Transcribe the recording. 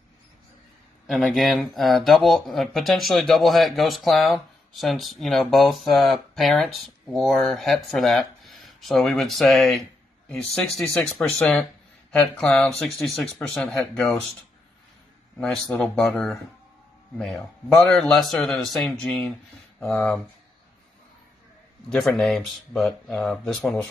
And again, potentially double het ghost clown, since, you know, both parents wore het for that. So we would say he's 66% het clown, 66% het ghost. Nice little butter male. Butter, lesser, they're the same gene, different names, but this one was